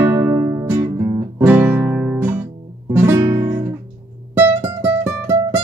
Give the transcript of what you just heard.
(no speech)